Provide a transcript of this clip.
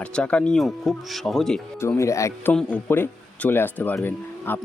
চাকা নিয়েও খুব সহজে জমির একদম উপরে চলে আসতে পারবেন।